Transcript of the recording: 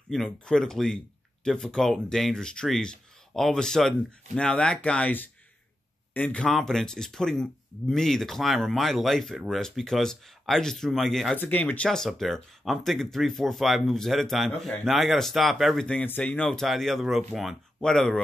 critically difficult and dangerous trees. All of a sudden, now that guy's incompetence is putting me, the climber, my life at risk because I just threw my game. It's a game of chess up there. I'm thinking 3, 4, 5 moves ahead of time. Okay. Now I got to stop everything and say, tie the other rope on. What other rope?